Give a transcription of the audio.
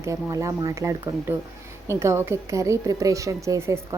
అలా మాట్లాడుకుంటూ ఇంకా okay curry preparation చేసేసుకొని.